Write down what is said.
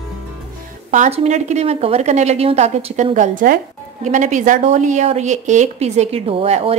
5 minute के लिए मैं कवर करने लगी हूँ ताकि चिकन गल जाए। ये मैंने पिज़्ज़ा डो ली है और ये एक पिज़्ज़े की डो है और